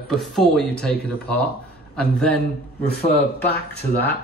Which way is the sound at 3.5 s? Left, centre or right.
Left.